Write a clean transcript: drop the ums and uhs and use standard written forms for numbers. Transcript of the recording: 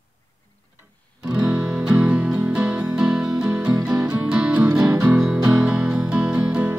(no speech)